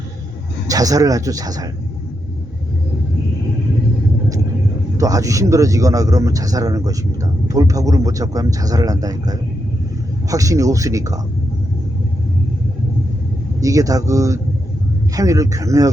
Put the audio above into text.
자살을 하죠, 자살. 또 아주 힘들어지거나 그러면 자살하는 것입니다. 돌파구를 못 찾고 하면 자살을 한다니까요. 확신이 없으니까. 이게 다 그 행위를 교묘하게.